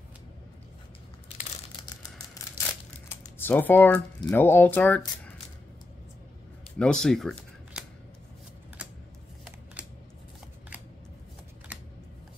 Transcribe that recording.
So far, no alt art, no secret.